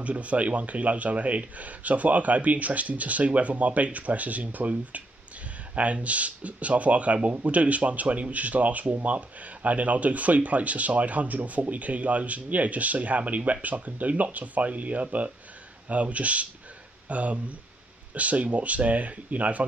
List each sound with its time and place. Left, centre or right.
0.0 s a man's voice: right